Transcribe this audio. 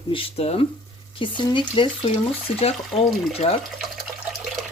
Kesinlikle suyumuz sıcak olmayacak.